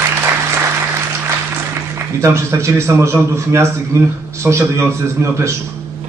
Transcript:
Witam przedstawicieli samorządów miast i gmin sąsiadujących z gminą Kleszczów.